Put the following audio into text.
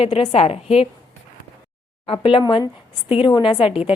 क्षेत्रसार हे आपलं मन स्थिर होण्यासाठी.